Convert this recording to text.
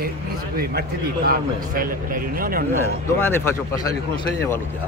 Martedì va a Bruxelles per la riunione o no? Domani faccio un passaggio di consegna e valutiamo.